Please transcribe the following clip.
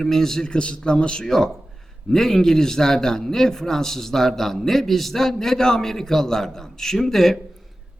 Menzil kısıtlaması yok. Ne İngilizlerden, ne Fransızlardan, ne bizden, ne de Amerikalılardan. Şimdi